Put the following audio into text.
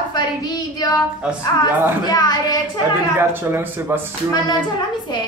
A fare i video, a studiare, cioè, a dedicarci alle nostre passioni. Mannaggia la miseria.